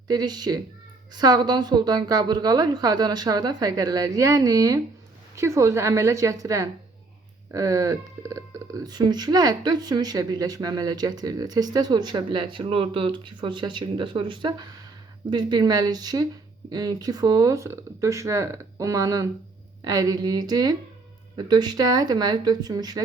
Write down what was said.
Dedik ki, sağdan soldan qabırğalar, yuxarıdan aşağıdan fəqərələr. Yəni kifozu əmələ gətirən sümüklər 4 sümüklə birləşmə əmələ gətirirdi. Testdə soruşa bilər ki, lordoz, kifoz şəklində soruşsa, biz bilməliyik ki, kifoz döş və omanın əyriliyidir. Döşdə deməli 4 sümüklə.